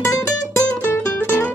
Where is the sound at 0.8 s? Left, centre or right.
Left.